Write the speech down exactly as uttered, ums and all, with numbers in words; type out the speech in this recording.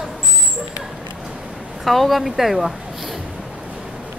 顔が見たいわ。